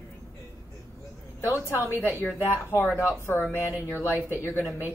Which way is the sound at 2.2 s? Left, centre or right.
Left.